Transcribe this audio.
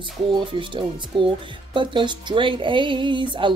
School if you're still in school, but the straight A's. I